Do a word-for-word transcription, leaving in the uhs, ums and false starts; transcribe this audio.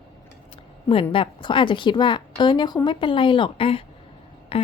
เหมือนแบบเขาอาจจะคิดว่า เออเนี่ยคงไม่เป็นไรหรอกอะ